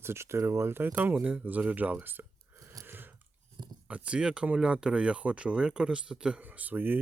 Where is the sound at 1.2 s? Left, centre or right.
Right.